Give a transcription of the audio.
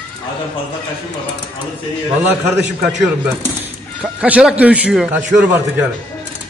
Adem fazla kaşınma bak, alır seni yere. Vallahi kardeşim kaçıyorum ben. Kaçarak dövüşüyor. Kaçıyorum artık yani.